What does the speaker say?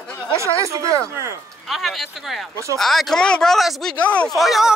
What's your Instagram? I don't have an Instagram. All right, come on, bro. Let's we go for y'all.